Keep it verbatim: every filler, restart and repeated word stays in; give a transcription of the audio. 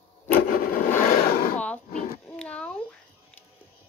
Coffee? No.